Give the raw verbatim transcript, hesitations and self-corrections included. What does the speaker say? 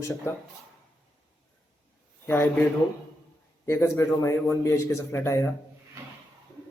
शकता, हे आहे बेडरूम. एकच बेडरूम आहे. वन बी एच केचा फ्लॅट आहे हा.